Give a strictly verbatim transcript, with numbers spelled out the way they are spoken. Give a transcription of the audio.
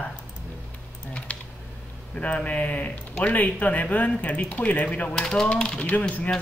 네. 그 다음에 원래 있던 앱은 그냥 Recoil 앱이라고 해서 뭐 이름은 중요하지.